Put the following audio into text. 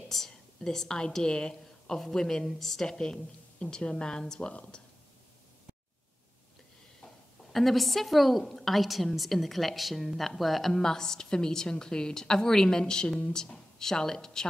This idea of women stepping into a man's world. And there were several items in the collection that were a must for me to include. I've already mentioned Charlotte.